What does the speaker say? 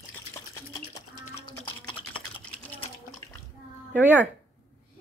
Here we are.